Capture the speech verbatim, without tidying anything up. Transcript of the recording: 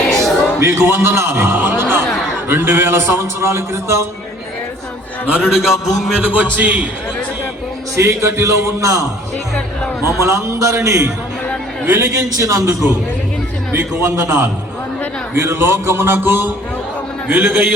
మీకు వందనాలు. రెండు వేల సంవత్సరాల క్రితం నరుడిగా భూమి మీదకి వచ్చి చీకటిలో ఉన్న మమ్మల్ని అందరినీ వెలిగించినందుకు మీకు వందనాలు. మీరు లోకమునకు వెలుగై.